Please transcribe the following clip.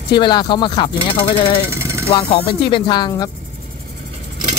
ที่เวลาเขามาขับอย่างเงี้ยเขาก็จะได้วางของเป็นที่เป็นทางครับ